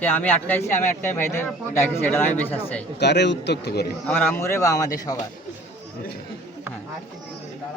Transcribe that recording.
আমি আটকাইছি, আমি আটকাই ভাইদের ডাকিছি, এটা আমি বিশ্বাস চাই। কারে উত্তক্ত করে? আমার আম্মুরে বা আমাদের সবার। হ্যাঁ।